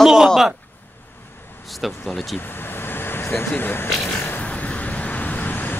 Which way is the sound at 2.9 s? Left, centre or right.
Left.